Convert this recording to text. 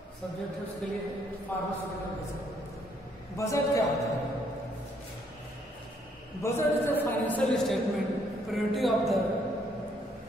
Subject है उसके लिए pharmaceutical budget. Budget क्या होता है? Budget is a financial statement priority of the